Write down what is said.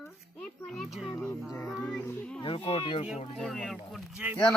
जय हरी. येळकोट येळकोट जय मल्हार. या.